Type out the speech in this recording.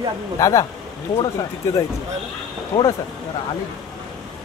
दादा, थोडंसं तिथे जायचं. थोडंसं जरा आले.